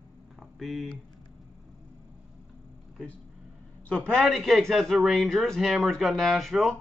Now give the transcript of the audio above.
Copy. Paste. So Patty Cakes has the Rangers. Hammer's got Nashville.